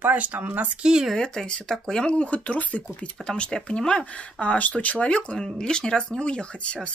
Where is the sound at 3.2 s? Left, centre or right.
Centre.